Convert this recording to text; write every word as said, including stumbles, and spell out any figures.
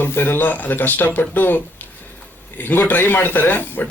ಸ್ವಲ್ಪ ಇರಲ್ಲ. ಅದು ಕಷ್ಟಪಟ್ಟು ಹೆಂಗೋ ಟ್ರೈ ಮಾಡ್ತಾರೆ, ಬಟ್.